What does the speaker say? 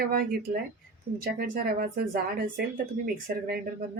रवा घेतला आहे. तुमच्याकडचा रवा जर जाड असेल तर तुम्ही मिक्सर ग्राइंडरमधनं.